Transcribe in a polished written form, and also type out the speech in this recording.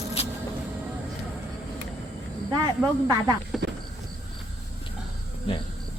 나 먹은 마당. 네.